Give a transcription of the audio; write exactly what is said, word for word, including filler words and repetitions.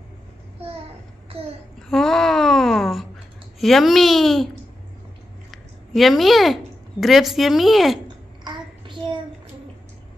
हाँ, yummy yummy है, grapes yummy है।